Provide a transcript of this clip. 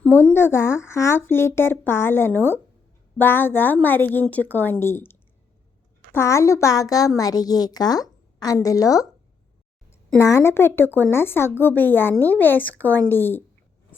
ముందుగా half litre పాలను బాగా మరిగించుకోండి. పాలు బాగా మరిగాక అందులో నానబెట్టుకున్న సగ్గు బియ్యాన్ని వేసుకోండి.